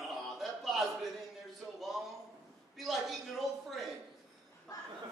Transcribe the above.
Aw, that pie's been in there so long. Be like eating an old friend.